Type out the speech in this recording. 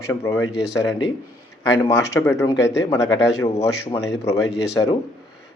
Option provide చేశారండి. And master బెడ్రూమ్కి అయితే మనకు అటాచ్డ్ వాష్రూమ్ అనేది ప్రొవైడ్ చేశారు.